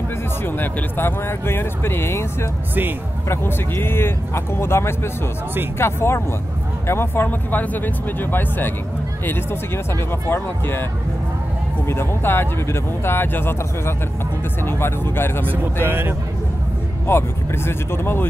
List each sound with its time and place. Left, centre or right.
0.5 s speech: left
3.3 s speech: left
11.9 s speech: left
15.5 s speech: right
17.1 s speech: left